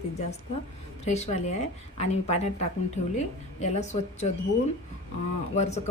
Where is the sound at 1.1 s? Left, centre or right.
Left.